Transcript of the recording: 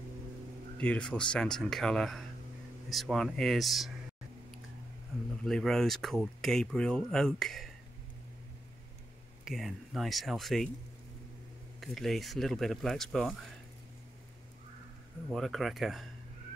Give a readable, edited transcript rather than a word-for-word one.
Beautiful scent and colour. This one is a lovely rose called Gabriel Oak. Again, nice, healthy, good leaf, a little bit of black spot. But what a cracker.